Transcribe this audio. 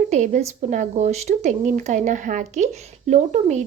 Table spoon ಆಗುವಷ್ಟು ತೆಂಗಿನಕಾಯಿನ ಹಾಕಿ low to.